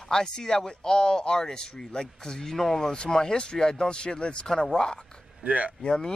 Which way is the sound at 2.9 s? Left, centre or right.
Left.